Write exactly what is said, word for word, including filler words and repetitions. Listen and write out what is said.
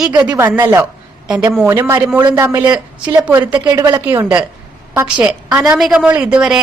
ഈ ഗതി വന്നല്ലോ. എന്റെ മോനും മരുമോളും തമ്മില് ചില പൊരുത്തക്കേടുകളൊക്കെയുണ്ട്. പക്ഷെ അനാമിക മോൾ ഇതുവരെ.